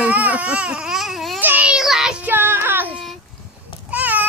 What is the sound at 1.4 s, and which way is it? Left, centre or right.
Speech, right.